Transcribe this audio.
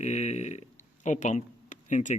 Op-amp.